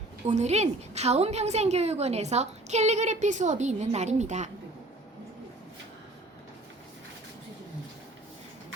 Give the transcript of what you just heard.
오늘은 가온평생교육원에서 캘리그래피 수업이 있는 날입니다.